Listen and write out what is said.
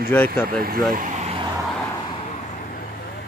Enjoy कर रहे हैं, एंजॉय।